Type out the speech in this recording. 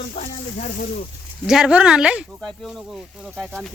झार भरून आणलंय. तू काय पिऊ नको, तुला काय काम.